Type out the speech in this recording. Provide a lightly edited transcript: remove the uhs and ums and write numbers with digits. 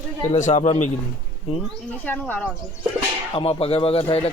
એટલે સાપડા મેં કીધું. એની શાનો વારો આવશે? આમાં પગાર બગાર થાય એટલે.